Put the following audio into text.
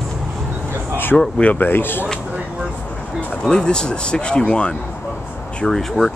Short wheelbase. I believe this is a 61. Jerry's working.